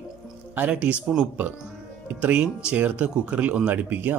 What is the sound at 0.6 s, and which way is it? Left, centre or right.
Speech, right.